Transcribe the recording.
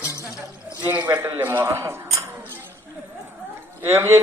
దీనికి పెట్టలేమో. ఏం.